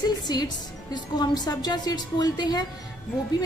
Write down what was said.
Seeds, जिसको हम सब्जा seeds बोलते हैं, वो भी।